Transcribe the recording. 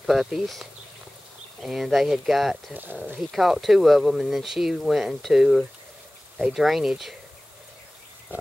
Puppies, and they had got, he caught two of them, and then she went into a drainage.